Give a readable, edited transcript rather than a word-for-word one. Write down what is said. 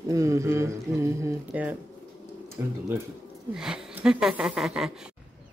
Yeah. It's delicious.